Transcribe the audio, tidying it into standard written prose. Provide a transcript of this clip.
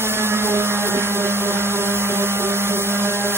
(no speech)